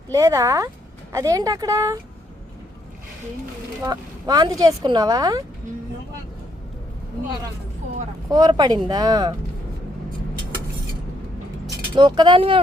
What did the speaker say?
లేదా? అదేంటి అక్కడ వాంతి చేసుకున్నావా? కూర పడిందా? నువ్వు ఒక్కదానివే.